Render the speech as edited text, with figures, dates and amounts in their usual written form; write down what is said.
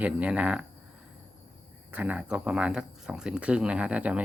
เห็นเนี่ยนะฮะ ขนาดก็ประมาณสัก2 เซนครึ่งนะฮะถ้าจะไม่